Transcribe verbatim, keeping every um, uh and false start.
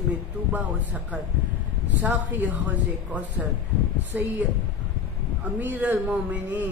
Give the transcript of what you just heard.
तूबा व सकर, साक़ी हौज़ कौसर, सैयद अमीर अल मोमिनीन।